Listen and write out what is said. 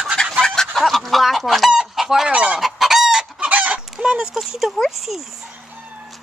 That black one is horrible. Come on, let's go see the horsies.